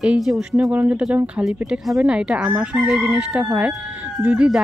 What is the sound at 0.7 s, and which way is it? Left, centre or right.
Speech, centre.